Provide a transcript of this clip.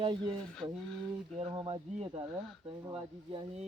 આવીએ પછી ઘેર હોમાં જઈએ તારે 3 વાગી ગયા છે.